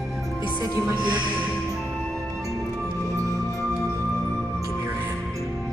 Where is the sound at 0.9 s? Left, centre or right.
Right.